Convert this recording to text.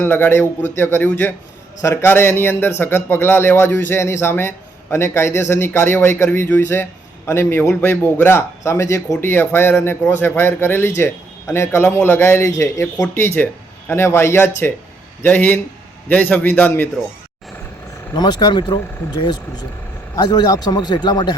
લગાડે એવું કૃત્ય કર્યું છે. સરકારે એની અંદર સખત પગલાં લેવા જોઈશે એની સામે અને કાયદેસરની કાર્યવાહી કરવી જોઈશે. અને મેહુલભાઈ બોઘરા સામે જે ખોટી એફઆઈઆર અને ક્રોસ એફઆઈઆર કરેલી છે અને કલમો લગાવેલી છે એ ખોટી છે અને વાહિયાત છે. જય હિન્દ, જય સંવિધાન મિત્રો. નમસ્કાર મિત્રો, હું જયેશ ગુર્જર. આજ રોજ આપ સમક્ષ એટલા માટે